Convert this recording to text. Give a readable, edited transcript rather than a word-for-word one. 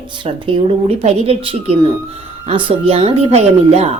ശ്രദ്ധയോടുകൂടി പരിരക്ഷിക്കുന്നു. ആ സുവ്യാധി ഭയമില്ല.